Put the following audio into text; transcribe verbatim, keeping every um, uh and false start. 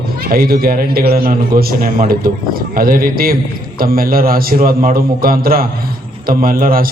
ಐದು ಗ್ಯಾರಂಟಿಗಳನ್ನು ನಾನು ಘೋಷಣೆ ಮಾಡಿದ್ದು. ಅದೇ ರೀತಿ ತಮ್ಮೆಲ್ಲರ ಆಶೀರ್ವಾದ ಮಾಡೋ ಮುಖಾಂತರ ತಮ್ಮೆಲ್ಲರ ಆಶೀರ್ವಾದ.